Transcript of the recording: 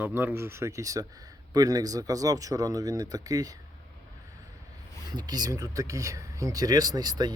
Обнаружив, що якийсь пильник заказав вчора, але він не такий. Якийсь він тут такий інтересний стає.